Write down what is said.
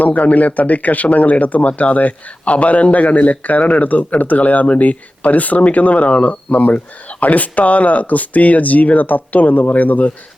കണ്ണിലെ തടിക്കഷണങ്ങൾ എടുത്തു മാറ്റാതെ അപരന്റെ കണ്ണിലെ കരടെടുത്ത് കളയാൻ വേണ്ടി പരിശ്രമിക്കുന്നവരാണ് നമ്മൾ. അടിസ്ഥാന ക്രിസ്തീയ ജീവിത തത്വം എന്ന് പറയുന്നത്